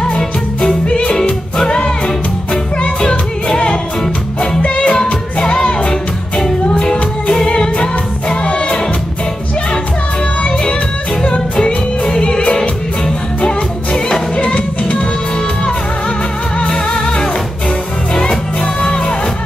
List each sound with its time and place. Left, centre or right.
0.0 s music: centre
0.8 s music: left
3.0 s music: left
4.6 s music: left
5.4 s music: left
7.7 s music: left
10.4 s music: left
16.5 s music: left
18.8 s music: left